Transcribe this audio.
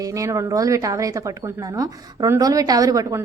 నేను 2 రోజులు పెట్టి ఆవిరి అయితే పట్టుకుంటున్నాను. 2 రోజులు పెట్టి ఆవిరి పట్టుకుంటే.